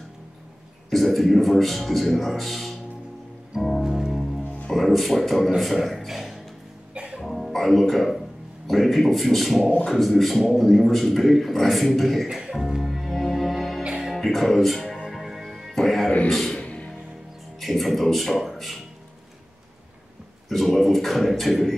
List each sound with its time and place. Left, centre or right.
0.8 s a man's voice: centre
3.8 s music: centre
4.1 s music: centre
4.7 s a man's voice: centre
6.9 s music: right
7.2 s a man's voice: centre
12.4 s music: centre
13.8 s music: centre
14.1 s speech: centre
15.0 s music: centre
16.3 s speech: centre
16.5 s music: left
17.6 s speech: centre
20.4 s a man's voice: centre